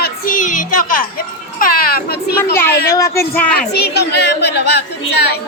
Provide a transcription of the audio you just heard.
ผักชีเจ้ากะเฮ็ดป่าผักชี มันใหญ่นึกว่าขึ้นช่าย ผักชีก็งามเบิดแล้วว่าขึ้นช่าย.